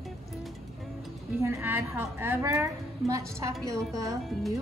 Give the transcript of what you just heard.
You can add however much tapioca you